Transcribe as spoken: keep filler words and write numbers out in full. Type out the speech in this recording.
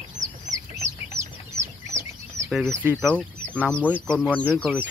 ពេលវាស៊ីទៅណាមួយកូនមាន់យើងក៏វា។